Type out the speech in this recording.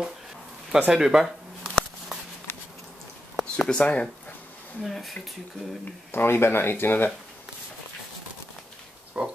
Vad säger du, Bar? Super Saiyan. I don't feel too good. Oh, you better not eat dinner there.